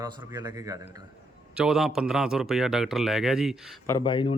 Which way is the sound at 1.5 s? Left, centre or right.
Centre.